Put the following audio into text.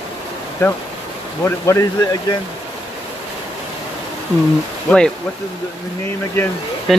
What is it again? Wait. What's the name again? The